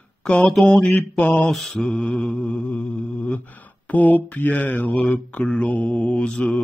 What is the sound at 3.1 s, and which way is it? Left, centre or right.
Mantra, left.